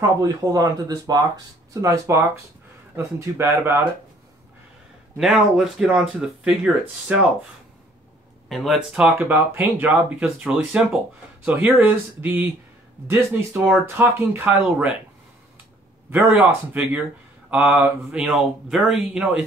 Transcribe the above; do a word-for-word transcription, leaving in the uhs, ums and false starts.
Probably hold on to this box. It's a nice box. Nothing too bad about it. Now let's get on to the figure itself. And let's talk about paint job because it's really simple. So here is the Disney Store Talking Kylo Ren. Very awesome figure. Uh, you know, very, you know, it,